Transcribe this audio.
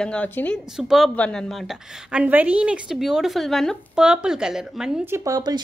విధంగా వచ్చింది. Superb one అనమాట. And very next beautiful one, purple colour, మంచి పర్పుల్.